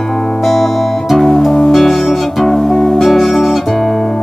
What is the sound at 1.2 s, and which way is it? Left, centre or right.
Music, centre.